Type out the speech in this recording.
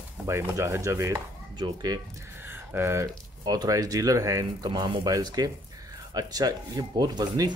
भाई मुजाहिद जावेद, जो कि ऑथराइज्ड डीलर हैं इन तमाम मोबाइल्स के। अच्छा, ये बहुत वज़नी।